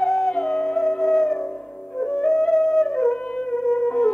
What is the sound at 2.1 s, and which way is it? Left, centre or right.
Flute, centre.